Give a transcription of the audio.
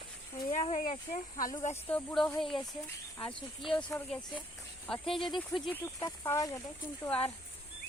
ইয়া হয়ে গেছে, আলু গাছ তো বুড়ো হয়ে গেছে আর শুকিয়েও সব গেছে। অথে যদি খুঁজি টুকটাক পাওয়া যাবে, কিন্তু আর।